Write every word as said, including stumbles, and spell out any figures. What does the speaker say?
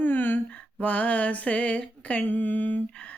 வாசற்கண்.